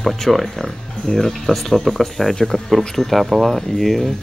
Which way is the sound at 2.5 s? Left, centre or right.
Centre.